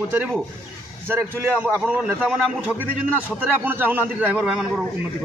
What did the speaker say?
ପଚାରିବୁ sir, actually ଆପଣଙ୍କ ନେତାମାନେ ଆମକୁ ଠକି ଦେଇଛନ୍ତି ନା ସତରେ ଆପଣ ଚାହୁଁନାହାନ୍ତି ଡ୍ରାଇଭର ଭାଇମାନଙ୍କର ଉନ୍ନତି?